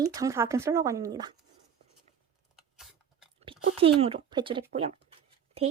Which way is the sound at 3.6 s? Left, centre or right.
Right.